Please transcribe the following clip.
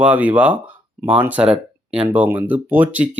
விவா மான்சரட் என்பவங்க வந்து.